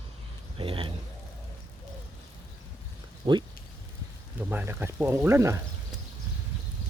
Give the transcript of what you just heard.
Ayan. Uy, lumalakas po ang ulan ah.